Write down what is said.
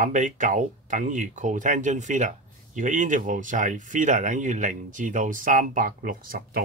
減俾9等於 cotangent theta，而個 interval 就係 theta 等於0至到360度。